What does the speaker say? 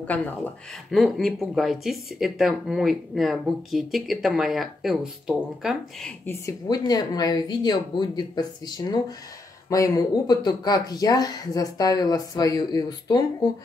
Канала. Но не пугайтесь, это мой букетик, это моя эустомка. И сегодня мое видео будет посвящено моему опыту, как я заставила свою эустомку